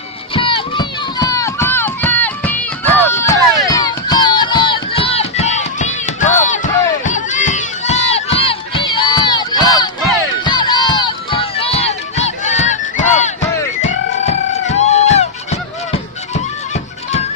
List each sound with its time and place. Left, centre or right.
0.3 s run: centre
3.5 s crowd: centre
14.7 s music: centre